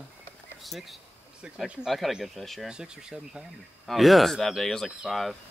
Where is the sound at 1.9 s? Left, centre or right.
Centre.